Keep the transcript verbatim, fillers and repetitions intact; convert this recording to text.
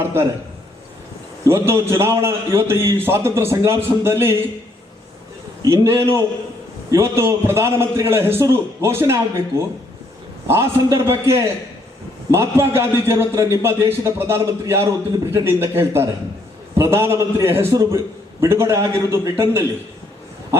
ಮಾಡ್ತಾರೆ. ಇವತ್ತು ಚುನಾವಣಾ, ಇವತ್ತು ಈ ಸ್ವಾತಂತ್ರ್ಯ ಸಂಗ್ರಾಮ ಸಂದರ್ಭದಲ್ಲಿ ಇನ್ನೇನು ಇವತ್ತು ಪ್ರಧಾನಮಂತ್ರಿಗಳ ಹೆಸರು ಘೋಷಣೆ ಆಗಬೇಕು. ಆ ಸಂದರ್ಭಕ್ಕೆ ಮಹಾತ್ಮ ಗಾಂಧೀಜಿಯವರ ಹತ್ರ ನಿಮ್ಮ ದೇಶದ ಪ್ರಧಾನಮಂತ್ರಿ ಯಾರು ಅಂತ ಬ್ರಿಟನ್ನಿಂದ ಕೇಳ್ತಾರೆ. ಪ್ರಧಾನಮಂತ್ರಿಯ ಹೆಸರು ಬಿ- ಬಿಡುಗಡೆ ಆಗಿರುವುದು ಬ್ರಿಟನ್ನಲ್ಲಿ.